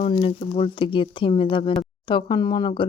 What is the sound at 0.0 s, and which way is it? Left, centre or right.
Speech, left.